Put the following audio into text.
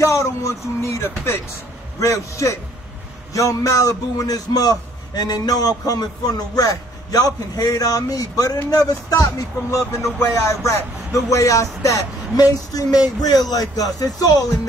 Y'all the ones who need a fix. Real shit. Young Malibu in his muff, and they know I'm coming from the rack. Y'all can hate on me, but it never stopped me from loving the way I rap, the way I stat. Mainstream ain't real like us, it's all in